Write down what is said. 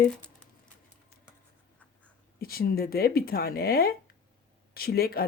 İçinde de bir tane çilek.